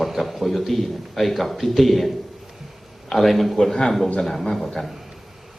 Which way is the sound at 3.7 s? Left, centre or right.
Centre.